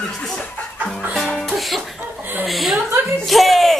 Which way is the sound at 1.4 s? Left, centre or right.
Centre.